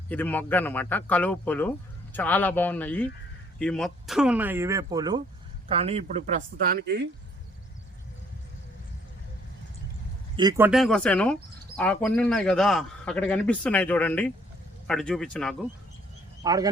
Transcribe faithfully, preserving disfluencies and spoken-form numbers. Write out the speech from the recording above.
ఇది మొగ్గ అనమాట. కలువ పూలు చాలా బాగున్నాయి. ఈ మొత్తం ఉన్నాయి ఇవే పూలు. కానీ ఇప్పుడు ప్రస్తుతానికి ఈ కొన్నే కోసాను. ఆ కొన్ని ఉన్నాయి కదా, అక్కడ కనిపిస్తున్నాయి చూడండి, అటు చూపించు నాకు. ఆడ.